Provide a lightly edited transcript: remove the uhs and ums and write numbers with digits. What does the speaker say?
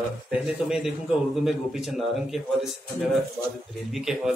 पहले तो मैं देखूंगा उर्दू में गोपीचंद नारंग के हवाले से था मेरा, बाद बरेलवी के हवाले।